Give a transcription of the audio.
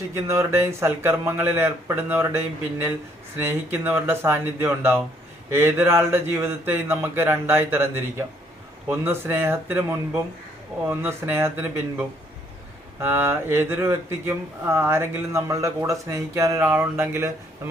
ക്കുന്നവരുടെയും സൽക്കർമ്മങ്ങളിൽ ഏർപ്പെടുന്നവരുടെയും പിന്നിൽ സ്നേഹിക്കുന്നവരുടെ സാന്നിധ്യം ഉണ്ടാവും. ഏതൊരാളുടെ ജീവിതത്തെയും നമുക്ക് രണ്ടായി തരംതിരിക്കാം. ഒന്ന് സ്നേഹത്തിന് മുൻപും ഒന്ന് സ്നേഹത്തിന് പിൻപും. ഏതൊരു വ്യക്തിക്കും ആരെങ്കിലും നമ്മളുടെ കൂടെ സ്നേഹിക്കാൻ ഒരാളുണ്ടെങ്കിൽ.